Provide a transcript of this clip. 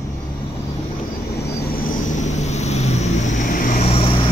(no speech)